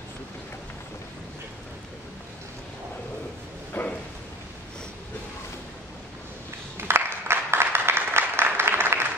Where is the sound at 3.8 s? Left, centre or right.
Left.